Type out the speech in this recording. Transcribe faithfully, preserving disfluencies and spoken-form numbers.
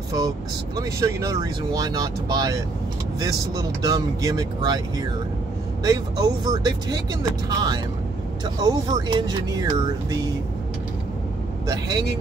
Folks, let me show you another reason why not to buy it. This little dumb gimmick right here. They've over, they've taken the time to over-engineer the, the hanging.